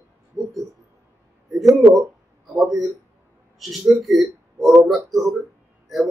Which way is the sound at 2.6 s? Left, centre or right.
Centre.